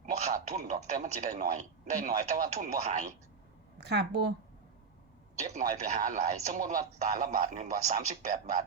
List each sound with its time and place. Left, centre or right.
0.0 s a man's voice: right
3.8 s a woman's voice: right
5.5 s a man's voice: right